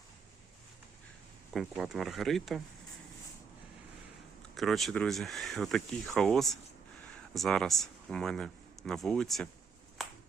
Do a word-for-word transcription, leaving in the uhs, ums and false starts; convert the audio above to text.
Кумкват Маргарита. Коротше, друзі, отакий хаос зараз у мене на вулиці.